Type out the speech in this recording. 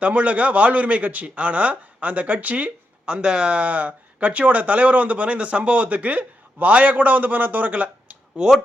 தமிழக வாழ்வுரிமை கட்சி. ஆனால் அந்த கட்சியோட தலைவர் வந்து பார்த்தீங்கன்னா இந்த சம்பவத்துக்கு வாயை கூட வந்து பார்த்தீங்கன்னா திறக்கல.